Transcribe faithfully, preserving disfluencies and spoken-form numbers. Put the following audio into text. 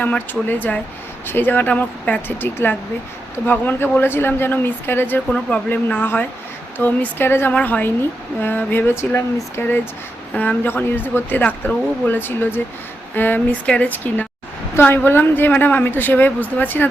আমার চলে যায়, সেই জায়গাটা আমার খুব প্যাথেটিক লাগবে। তো ভগবানকে বলেছিলাম যেন মিসক্যারেজের কোনো প্রবলেম না হয়। তো মিসক্যারেজ আমার হয়নি। ভেবেছিলাম মিসক্যারেজ, আমি যখন ইউজ করতে ডাক্তারবাবুও বলেছিল যে মিসক্যারেজ কি না। তো আমি বললাম যে ম্যাডাম, আমি তো সেভাবে বুঝতে পারছি না।